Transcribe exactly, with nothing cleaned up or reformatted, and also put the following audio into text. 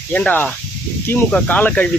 ஏண்டா திமுக காலை கழுவி.